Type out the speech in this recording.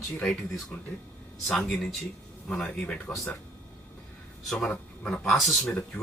రైట్కి తీసుకుంటే సాంగి నుంచి మన ఈవెంట్కి వస్తారు. సో మన పాసెస్ మీద క్యూఆర్.